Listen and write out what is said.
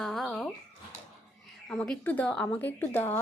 দাও, আমাকে একটু দাও, আমাকে একটু দাও।